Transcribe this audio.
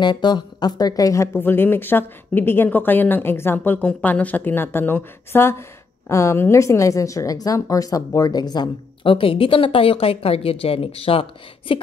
Ito, after kay hypovolemic shock, bibigyan ko kayo ng example kung paano siya tinatanong sa nursing licensure exam or sa board exam. Okay, dito na tayo kay cardiogenic shock. Si